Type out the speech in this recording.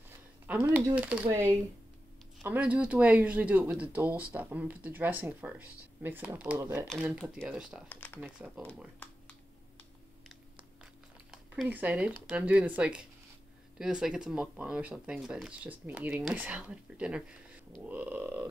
I'm gonna do it the way I usually do it with the Dole stuff. I'm gonna put the dressing first, mix it up a little bit, and then put the other stuff, mix it up a little more. Pretty excited. And I'm doing this like it's a mukbang or something, but it's just me eating my salad for dinner. Whoa.